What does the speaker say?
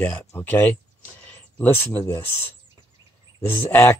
That, okay? Listen to this. This is Acts.